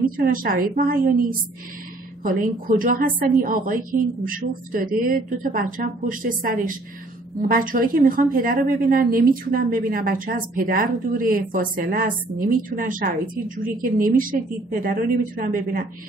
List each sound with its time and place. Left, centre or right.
0.0 s a woman's voice: right